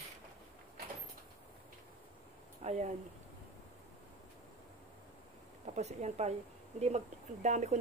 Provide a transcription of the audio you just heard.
Ayan. Tapos, yan pa. Hindi ang dami ko.